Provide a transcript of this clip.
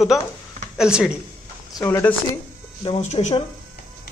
To the LCD. So let us see demonstration.